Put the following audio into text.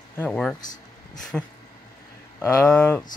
That works. So